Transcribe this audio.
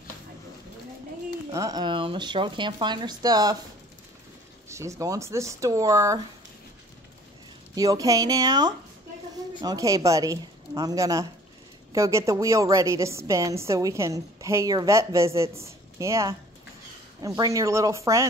Uh-oh, Miss Cheryl can't find her stuff. She's going to the store. You okay now? Okay, buddy. I'm going to go get the wheel ready to spin so we can pay your vet visits. Yeah. And bring your little friend.